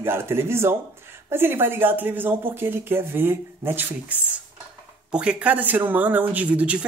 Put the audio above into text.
Ligar a televisão, mas ele vai ligar a televisão porque ele quer ver Netflix. Porque cada ser humano é um indivíduo diferente.